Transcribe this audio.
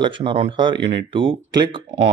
Selection around her, you need to click on.